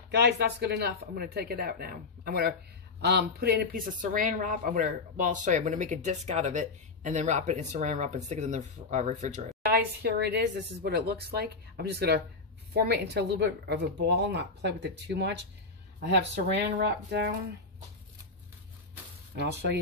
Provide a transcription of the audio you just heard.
Guys, that's good enough. I'm going to take it out now. I'm going to put it in a piece of Saran wrap. Well, I'll show you. I'm going to make a disc out of it and then wrap it in Saran wrap and stick it in the refrigerator. Guys, here it is. This is what it looks like. I'm just going to form it into a little bit of a ball, not play with it too much. I have Saran wrap down, and I'll show you.